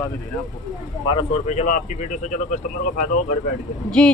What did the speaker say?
1200 रुपये। चलो आपकी वीडियो से चलो कस्टमर को फायदा हो घर बैठ के। जी।